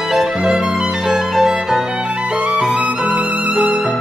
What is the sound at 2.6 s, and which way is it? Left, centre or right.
Music, centre.